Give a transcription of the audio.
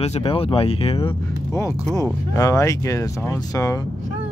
There's a belt right here. Oh, cool. I like it. It's also.